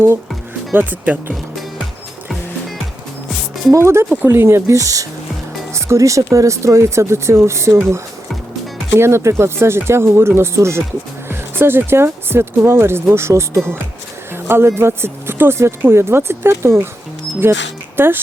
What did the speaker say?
25-го. Молоде покоління більш скоріше перестроїться до цього всього. Я, наприклад, все життя говорю на суржику. Все життя святкувала Різдво 6-го. Але 20, хто святкує 25-го, я теж.